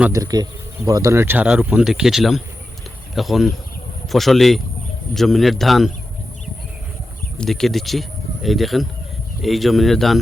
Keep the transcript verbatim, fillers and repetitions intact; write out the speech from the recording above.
আপনাদেরকে বড় ধানের চারা রোপণ দেখিয়েছিলাম, এখন ফসলি জমিনের ধান দেখিয়ে দিচ্ছি। এই দেখেন, এই জমিনের ধান।